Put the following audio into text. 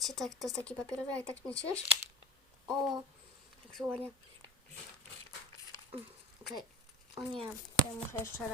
Tak, to jest taki papierowy, jak tak niesiesz? O, jak to ładnie. Okej. O nie, ja muszę jeszcze raz.